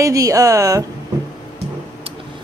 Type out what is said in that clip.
The